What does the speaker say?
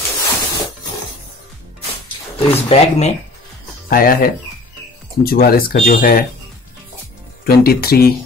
तो इस बैग में आया है जुआरेस का जो है 23।